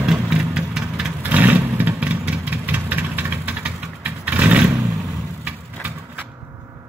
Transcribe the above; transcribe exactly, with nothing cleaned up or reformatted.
(no speech)